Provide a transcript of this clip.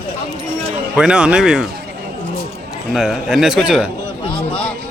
పోయినా ఉన్నాయి, ఉన్నాయా? ఎన్ని వేసుకొచ్చావా?